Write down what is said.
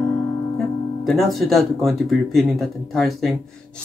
Yeah. Then after that, we're going to be repeating that entire thing.